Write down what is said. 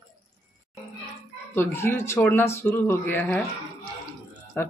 तो घी छोड़ना शुरू हो गया है। अब।